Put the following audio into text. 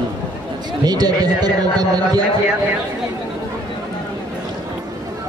Metre बेहतर मौका बन गया।